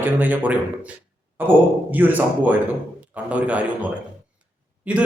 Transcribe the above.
കഴിഞ്ഞാൽ കുറേ ഉണ്ട്. അപ്പോൾ ഈ ഒരു സംഭവമായിരുന്നു കണ്ട ഒരു കാര്യം എന്ന് പറയുന്നത്. ഇത്.